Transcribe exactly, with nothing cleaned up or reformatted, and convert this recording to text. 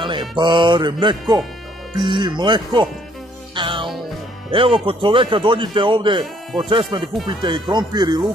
Barem neko pi mleko. Evo kod čoveka dođite ovde kod česme da kupite i krompir i luk.